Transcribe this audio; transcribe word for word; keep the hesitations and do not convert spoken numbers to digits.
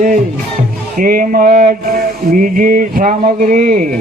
તેમજ બીજી સામગ્રી.